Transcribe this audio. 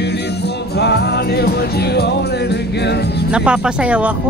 Napapasayaw ako.